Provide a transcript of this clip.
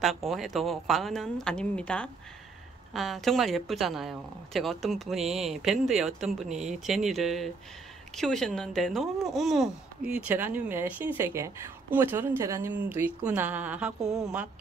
다고 해도 과언은 아닙니다. 아, 정말 예쁘잖아요. 제가 어떤 분이, 밴드에 어떤 분이 제니를 키우셨는데 너무 어머, 이 제라늄의 신세계, 어머 저런 제라늄도 있구나 하고 막.